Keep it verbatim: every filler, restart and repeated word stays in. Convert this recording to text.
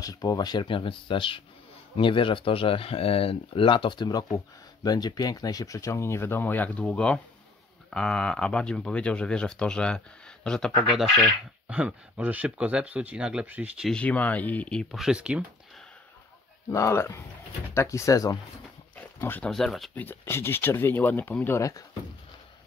Połowa sierpnia, więc też nie wierzę w to, że lato w tym roku będzie piękne i się przeciągnie nie wiadomo jak długo. A, a bardziej bym powiedział, że wierzę w to, że, no, że ta pogoda się może szybko zepsuć i nagle przyjść zima i, i po wszystkim. No ale taki sezon. Muszę tam zerwać. Widzę, się gdzieś czerwieni ładny pomidorek.